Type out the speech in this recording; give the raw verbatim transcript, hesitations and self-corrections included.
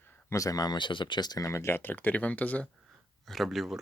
Ми займаємося запчастинами для тракторів М Т З, граблів.